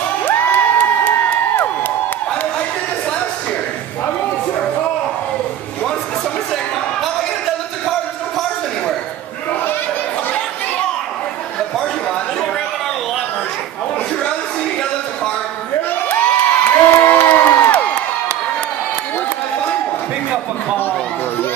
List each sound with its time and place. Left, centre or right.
0.2 s crowd: left
16.1 s crowd: left